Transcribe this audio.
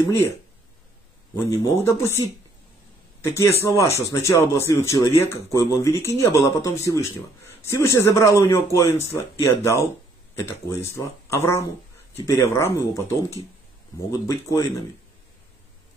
Земле. Он не мог допустить такие слова, что сначала благословил человека, какой бы он великий не был, а потом Всевышнего. Всевышний забрал у него коинство и отдал это коинство Аврааму. Теперь Авраам и его потомки могут быть коинами.